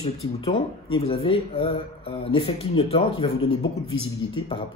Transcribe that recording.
Le petit bouton et vous avez un effet clignotant qui va vous donner beaucoup de visibilité par rapport.